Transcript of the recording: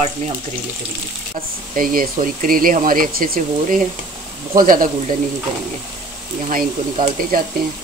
Part में हम करेले करेंगे। बस ये सॉरी करेले हमारे अच्छे से हो रहे हैं, बहुत ज़्यादा गोल्डन नहीं करेंगे। यहाँ इनको निकालते जाते हैं।